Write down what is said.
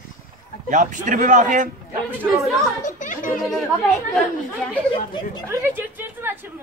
Yapıştır bir bakayım. Baba hep dönmeyeceğim. Ceplerini açılmıyor.